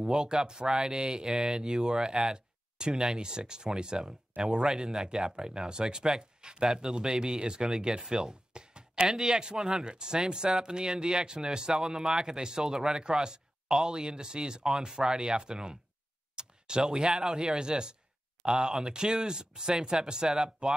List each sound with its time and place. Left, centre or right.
0.0 s speech: right
8.1 s a sound: right
9.1 s speech: right
11.7 s speech: centre
16.3 s tick: right
16.8 s speech: centre